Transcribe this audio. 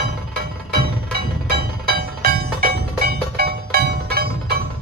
(no speech)